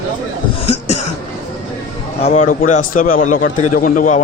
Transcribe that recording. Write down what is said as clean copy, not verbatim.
আবার ওপরে আসতে হবে, আবার লকার থেকে যখন নেবো আবার।